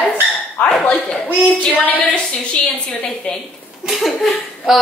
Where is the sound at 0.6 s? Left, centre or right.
Left.